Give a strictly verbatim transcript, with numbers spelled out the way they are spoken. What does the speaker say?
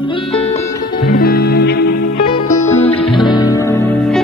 (no speech)